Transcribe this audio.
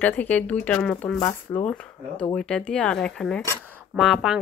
এটা থেকে দুইটার মতন বাঁচলো, তো ওইটা দিয়ে আর এখানে মা।